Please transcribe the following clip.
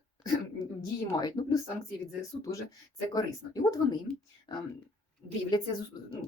дії мають. Ну, плюс санкції від ЗСУ теж це корисно. І от вони дивляться, ну,